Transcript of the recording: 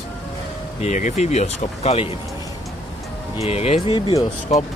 Di review bioskop kali ini. Di review bioskop.